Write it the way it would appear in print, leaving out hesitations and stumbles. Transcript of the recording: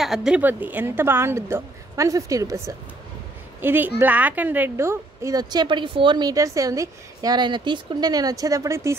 అద్రిపోద్ది, ఎంత బాగుంటుందో. 150 రూపీస్. ఇది black and red. ఇది వచ్చేప్పటికి 4 మీటర్స్ ఉంది. ఎవరైనా తీసుకుంటే నేను వచ్చేటప్పటికి.